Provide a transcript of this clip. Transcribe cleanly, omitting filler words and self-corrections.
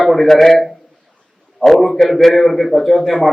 ಹಾಕೊಂಡಿದ್ದಾರೆ. ಅವರು ಕೆಲವು ಬೇರೆಯವ್ರಿಗೆ ಪ್ರಚೋದನೆ.